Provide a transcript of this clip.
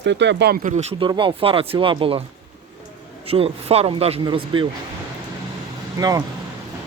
Та й то я бампер лише удорвав, фара ціла була. Що фаром навіть не розбив. Ну.